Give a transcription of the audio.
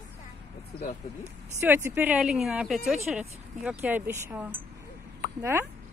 Вот сюда ходи. Все, теперь Алинина опять очередь, как я обещала. Да?